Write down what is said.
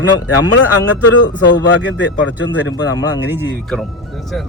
കാരണം നമ്മൾ അങ്ങനത്തെ ഒരു സൗഭാഗ്യം പടച്ചോൻ തരുമ്പോ നമ്മൾ അങ്ങനെ ജീവിക്കണം.